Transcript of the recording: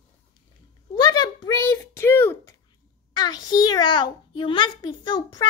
What a brave tooth! A hero! You must be so proud.